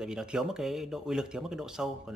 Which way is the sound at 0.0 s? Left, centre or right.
Centre.